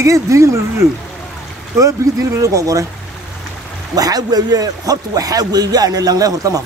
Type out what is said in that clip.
Digil Mirifle oo bigi Digil Mirifle kogore. Waxaa weeye horta, waxaa weeyaan langle horta ma.